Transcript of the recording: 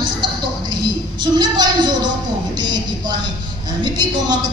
Sa tak to de hi sum le pa in zo do po te ti pa hi mi pi ko ma.